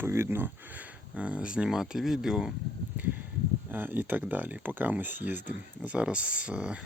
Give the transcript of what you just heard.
Відповідно, знімати відео і так далі. Поки ми їздимо. Зараз.